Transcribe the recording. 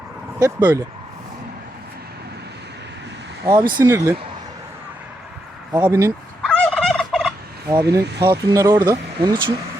Hep böyle. Abi sinirli. Abinin hatunları orada. Onun için.